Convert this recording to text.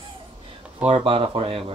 4 para forever.